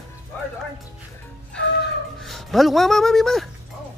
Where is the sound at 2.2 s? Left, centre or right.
Centre.